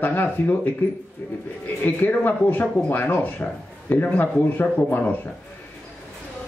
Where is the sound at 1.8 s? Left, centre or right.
Left.